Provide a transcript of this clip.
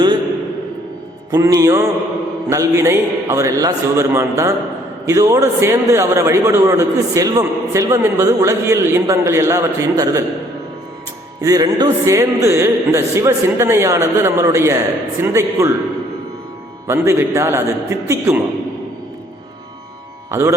புண்ணியம், நல்வினை, அவர் எல்லாம் சிவபெருமான் தான். இதோடு சேர்ந்து அவரை வழிபடுபவர்களுக்கு செல்வம். செல்வம் என்பது உலகியல் இன்பங்கள் எல்லாவற்றையும் தருதல். இது ரெண்டும் சேர்ந்து இந்த சிவ சிந்தனையானது நம்மளுடைய சிந்தைக்குள் வந்துவிட்டால் அது தித்திக்குமா. அதோட.